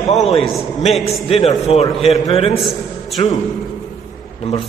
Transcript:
Always makes dinner for her parents. True. Number